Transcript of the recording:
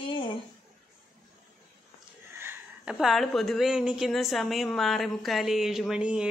അപ്പോൾ ആൾ പൊതുവേ എണീക്കുന്ന സമയം 6:45, 7 മണി.